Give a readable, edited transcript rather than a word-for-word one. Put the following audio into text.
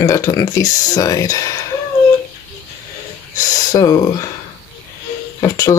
That on this side. So I have to.